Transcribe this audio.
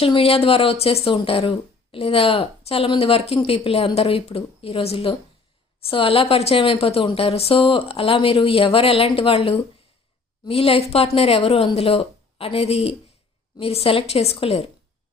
Social media ద్వారా వచ్చేస్తూ ఉంటారు, లేదా చాలామంది వర్కింగ్ పీపుల్ అందరూ ఇప్పుడు ఈ రోజుల్లో. సో అలా పరిచయం అయిపోతూ ఉంటారు. సో అలా మీరు ఎవరు ఎలాంటి వాళ్ళు, మీ లైఫ్ పార్ట్నర్ ఎవరు అందులో అనేది మీరు సెలెక్ట్ చేసుకోలేరు.